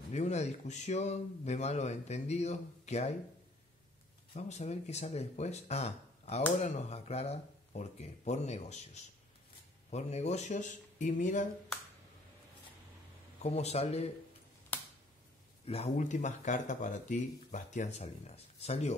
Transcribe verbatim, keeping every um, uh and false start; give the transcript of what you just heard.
De una discusión, de malos entendidos que hay. Vamos a ver qué sale después. Ah, ahora nos aclara por qué. Por negocios. Por negocios. Y mira cómo sale las últimas cartas para ti, Bastián Salinas. Salió.